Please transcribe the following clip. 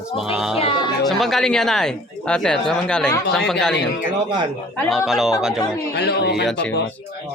Mga saan bang galing yan ay? Ate, saan bang galing? Saan bang galing yan? Caloocan. Ah, Caloocan dyan. Ayan si